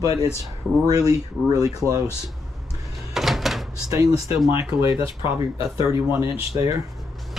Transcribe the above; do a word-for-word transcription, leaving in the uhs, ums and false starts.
But it's really, really close. Stainless steel microwave, that's probably a thirty-one inch there.